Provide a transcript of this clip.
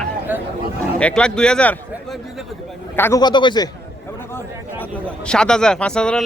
1,02,000। কাকু কত কইছে? 7,000, 5,000।